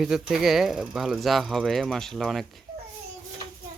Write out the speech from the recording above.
ভিতর থেকে ভালো যা হবে মাশাআল্লাহ অনেক।